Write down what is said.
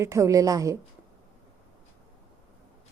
ठेवलेला आहे.